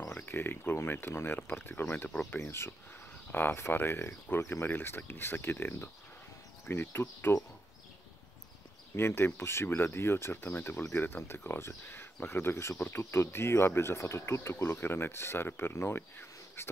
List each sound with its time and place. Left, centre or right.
0.1 s a sound: left
0.8 s speech: left
8.9 s speech: left